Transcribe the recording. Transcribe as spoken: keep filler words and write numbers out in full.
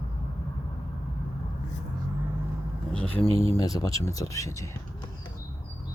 Może wymienimy, zobaczymy, co tu się dzieje.